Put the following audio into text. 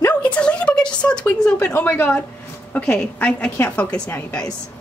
No, it's a ladybug. I just saw its wings open. Oh my god. Okay, I can't focus now, you guys.